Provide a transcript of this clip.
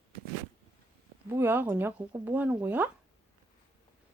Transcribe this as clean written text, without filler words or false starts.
뭐야, 그냥 그거 뭐 하는 거야?